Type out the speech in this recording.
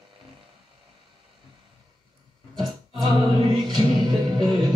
Ai cântec.